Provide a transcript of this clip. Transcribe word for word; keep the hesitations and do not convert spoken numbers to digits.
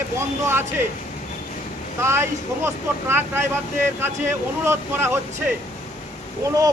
বন্ধ আছে। তাই সমস্ত ট্রাক ড্রাইভারদের কাছে অনুরোধ করা হচ্ছে, কোনো।